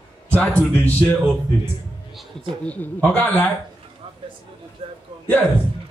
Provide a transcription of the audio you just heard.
Try to dey share update. Oga lie? Yes.